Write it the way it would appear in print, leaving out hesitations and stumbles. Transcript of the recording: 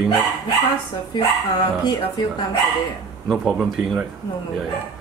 Pass a few, pee a few times a day. No problem peeing, right? No. Yeah.